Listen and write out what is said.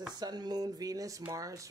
The Sun, Moon, Venus, Mars,